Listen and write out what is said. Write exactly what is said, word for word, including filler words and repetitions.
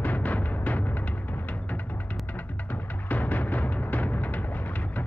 (no speech)